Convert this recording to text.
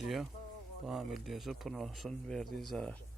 Diyor. Bana videosu Pronos'un verdiği zarar.